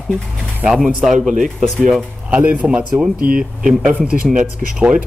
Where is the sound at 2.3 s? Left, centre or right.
Right.